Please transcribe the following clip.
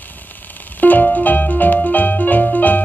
(no speech)